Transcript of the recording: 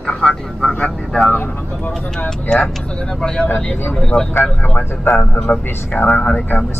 Crowded banget di dalam ya. Dan ini menyebabkan kemacetan, terlebih sekarang hari Kamis.